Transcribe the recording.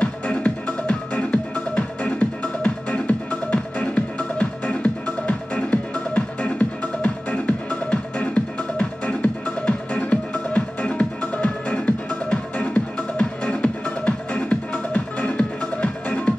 (no speech)